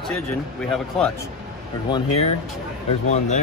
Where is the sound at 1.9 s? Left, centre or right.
Left.